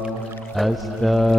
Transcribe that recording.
أستغفر.